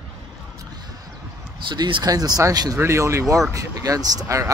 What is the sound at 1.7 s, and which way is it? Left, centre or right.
Speech, right.